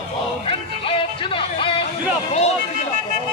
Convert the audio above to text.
ইনকিলাব জিন্দাবাদ। জিন্দাবাদ।